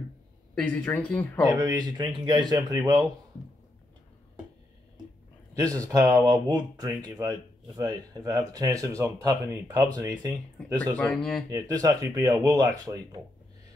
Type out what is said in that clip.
Easy drinking. Oh. Yeah, very easy drinking, goes down pretty well. This is a pale I would drink if I have the chance, if it's on tap in any pubs or anything. This is yeah. This actually beer I will actually.